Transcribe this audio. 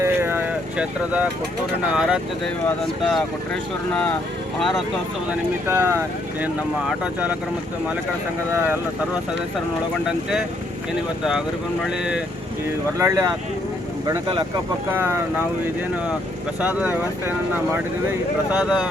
ಕ್ಷೇತ್ರದ ಕೊಟ್ಟೂರಿನ ಆರಾಧ್ಯ ದೈವವಾದಂಥ ಕೊಟ್ರೇಶ್ವರನ ಮಹಾರಥೋತ್ಸವದ ನಿಮಿತ್ತ ಏನು ನಮ್ಮ ಆಟೋ ಚಾಲಕರು ಮತ್ತು ಮಾಲೀಕರ ಸಂಘದ ಎಲ್ಲ ಸರ್ವ ಸದಸ್ಯರನ್ನು ಒಳಗೊಂಡಂತೆ ಏನು ಇವತ್ತು ಹಗರಿಬೊಮ್ಮನಹಳ್ಳಿ, ಈ ವರ್ಲಹಳ್ಳಿ, ಬೆಣಕಲ್ ಅಕ್ಕಪಕ್ಕ ನಾವು ಇದೇನು ಪ್ರಸಾದ ವ್ಯವಸ್ಥೆಯನ್ನು ಮಾಡಿದ್ದೀವಿ. ಈ ಪ್ರಸಾದ.